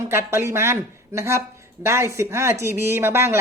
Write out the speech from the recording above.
ำกัดปริมาณนะครับ ได้ 15 GB มาบ้างละ